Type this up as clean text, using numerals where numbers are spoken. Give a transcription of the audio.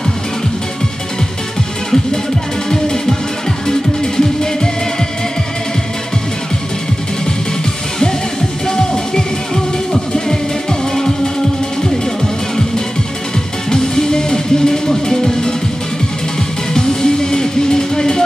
스쳐가는 사람들 중에 내 가슴 속 깊은 곳에 머물던 당신의 그 모습, 당신의 그 얼굴.